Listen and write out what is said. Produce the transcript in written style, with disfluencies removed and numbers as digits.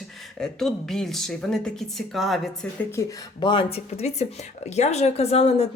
Тут більший, вони такі цікаві, це такий бантик. Подивіться, я вже казала.